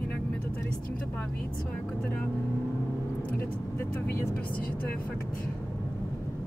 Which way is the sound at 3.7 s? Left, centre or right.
Left.